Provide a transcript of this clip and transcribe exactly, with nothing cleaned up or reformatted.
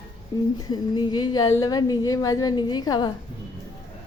নিজেই জাল দেবা, নিজেই মাজবা, নিজেই খাবা।